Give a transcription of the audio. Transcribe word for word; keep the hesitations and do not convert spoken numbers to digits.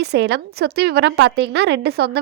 சேலம். சொத்து விவரம் பார்த்தீங்கன்னா ரெண்டு சொந்த.